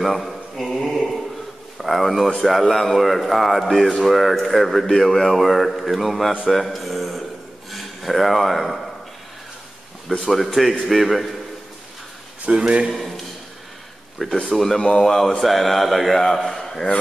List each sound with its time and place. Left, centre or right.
0.0 s mantra: centre
0.7 s a sound: centre
1.8 s speech: centre
6.5 s a sound: centre
7.7 s speech: centre
10.3 s speech: centre
12.4 s speech: right
12.9 s a sound: centre
14.2 s speech: centre
14.8 s a man's voice: left
15.0 s speech: centre